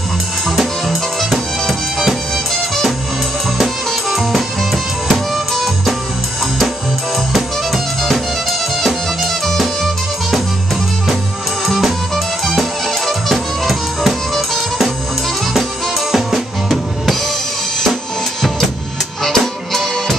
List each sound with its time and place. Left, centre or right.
0.5 s music: centre
3.5 s music: centre
8.0 s music: centre
11.6 s music: centre
13.0 s music: centre
16.1 s drum kit: centre
19.2 s music: centre